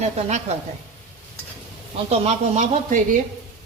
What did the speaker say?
તો નાખવા થાય. આમ તો માપો માપ જ થઈ રહી.